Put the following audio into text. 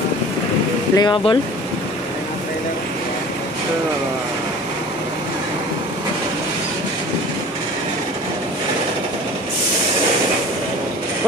Flammable?